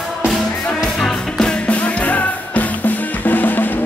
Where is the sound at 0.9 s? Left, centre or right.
Centre.